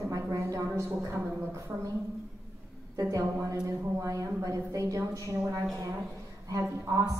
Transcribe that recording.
That my granddaughters will come and look for me, that they'll want to know who I am, but if they don't, you know what I've had? I had the awesome